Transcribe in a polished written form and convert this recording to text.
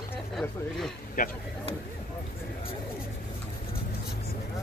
Gotcha.